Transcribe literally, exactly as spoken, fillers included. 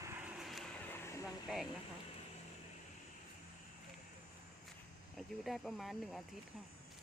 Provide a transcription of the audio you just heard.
กำลังแตกนะคะ อายุได้ประมาณหนึ่งอาทิตย์ค่ะ